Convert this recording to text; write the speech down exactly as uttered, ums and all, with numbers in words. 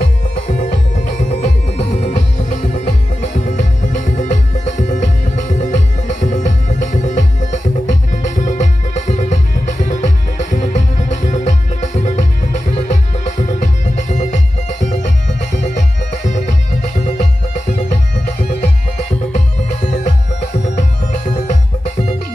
(no speech)